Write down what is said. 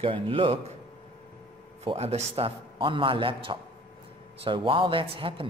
Go and look for other stuff on my laptop. So while that's happening,